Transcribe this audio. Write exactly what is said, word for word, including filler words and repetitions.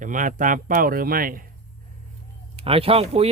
จะมาตามเป้าหรือไม่ เอาช่องปุย